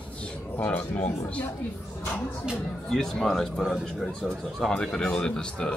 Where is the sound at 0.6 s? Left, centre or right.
Left.